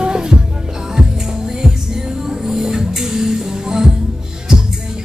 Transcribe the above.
I always knew you'd be the one to break.